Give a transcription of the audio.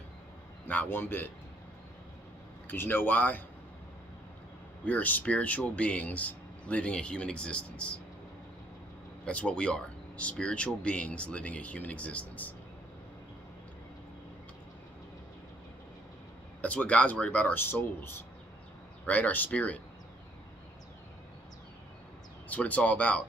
Not one bit. Because you know why? We are spiritual beings living a human existence. That's what we are. Spiritual beings living a human existence. That's what God's worried about, our souls, right? Our spirit. That's what it's all about.